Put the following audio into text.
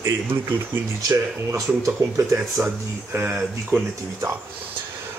E Bluetooth, quindi c'è un'assoluta completezza di connettività.